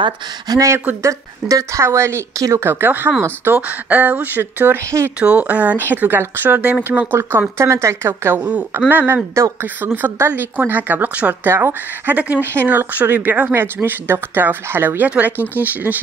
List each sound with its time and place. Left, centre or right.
0.5 s speech: right
2.3 s speech: right
2.6 s speech: right
3.5 s speech: right
5.2 s speech: right
8.1 s speech: right
8.4 s speech: right
8.7 s speech: right
9.6 s speech: right
11.4 s speech: right
12.1 s speech: right